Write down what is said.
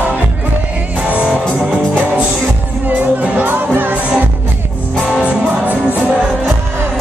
Embrace. And shoes you.